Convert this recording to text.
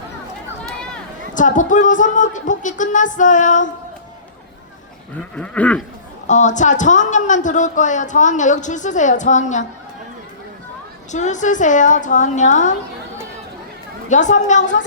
자, 복불복 선물 뽑기 끝났어요. 자, 저학년만 들어올 거예요. 저학년. 여기 줄 서세요. 저학년. 줄 서세요. 저학년. 6명.